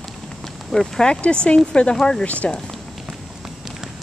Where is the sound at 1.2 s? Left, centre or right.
Left.